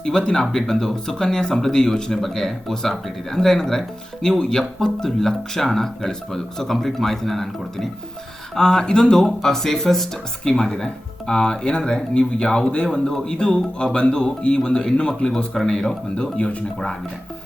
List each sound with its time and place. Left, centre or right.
0.0 s speech: centre
8.5 s speech: centre
9.2 s speech: centre
15.6 s speech: centre
16.1 s speech: left
16.7 s speech: centre